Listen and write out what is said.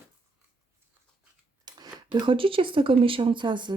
Wychodzicie z tego miesiąca z